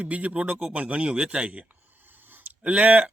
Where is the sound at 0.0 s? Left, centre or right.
Right.